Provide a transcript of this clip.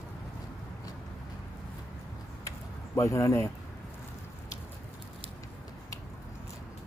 ใบสะระแหน่